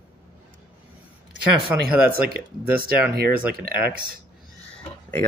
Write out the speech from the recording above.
It's kind of funny how that's like this down here is like an X. They